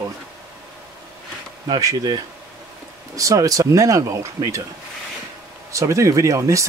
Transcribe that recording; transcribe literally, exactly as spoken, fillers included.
No issue there. So it's a nanovolt meter. So we're doing a video on this.